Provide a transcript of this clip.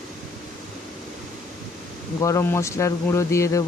গরম মশলার গুঁড়ো দিয়ে দেব।